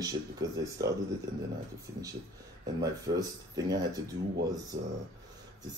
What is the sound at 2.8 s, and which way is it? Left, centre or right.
Speech, centre.